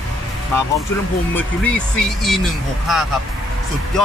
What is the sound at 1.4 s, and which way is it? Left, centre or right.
Speech, centre.